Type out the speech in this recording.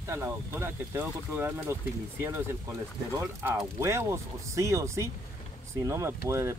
La doctora que tengo que controlarme los triglicéridos, el colesterol a huevos, o sí o sí, si no me puede.